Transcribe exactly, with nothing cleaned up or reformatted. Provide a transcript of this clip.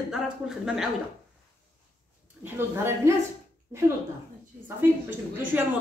الدار تكون الخدمة معاوده. نحلو الظهر البنات، نحلو الظهر صافي باش نبدلو شوية.